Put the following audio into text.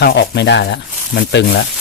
เข้าออกไม่ได้แล้ว มันตึงแล้ว